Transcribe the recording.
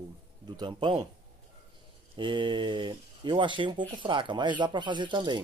tampão, eu achei um pouco fraca, mas dá para fazer também.